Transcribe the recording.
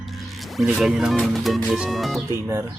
Nilagay niya lang muna dyan guys sa mga container.